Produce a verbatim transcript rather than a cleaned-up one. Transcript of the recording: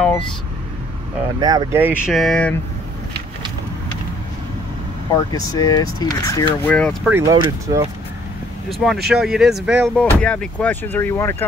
Uh, navigation, park assist, heated steering wheel. It's pretty loaded, so just wanted to show you it is available. If you have any questions or you want to come